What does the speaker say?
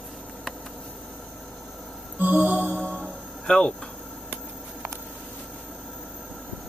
Help!